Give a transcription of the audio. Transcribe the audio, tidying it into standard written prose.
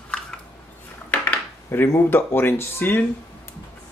Remove the orange seal.